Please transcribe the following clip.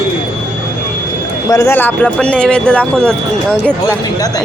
बरं झालं आपला पण नैवेद्य दाखवत घेतला.